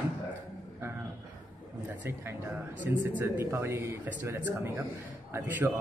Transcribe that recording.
That's it. And since it's a Deepavali festival that's coming up, I wish you